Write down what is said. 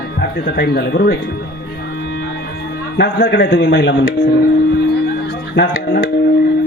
आरतीचा टाइम झाला, बरोबर आहे की? नाचणार का नाही तुम्ही महिला मंडळ सगळे? नाचणार ना?